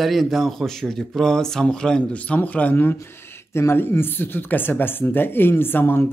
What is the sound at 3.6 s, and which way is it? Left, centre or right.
Speech, left.